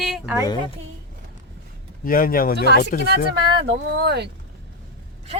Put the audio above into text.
I'm happy. 이한 양은요? 좀 아쉽긴 어떠셨어요? 하지만 너무.